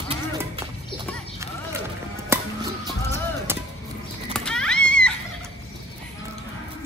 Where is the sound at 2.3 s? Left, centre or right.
Centre.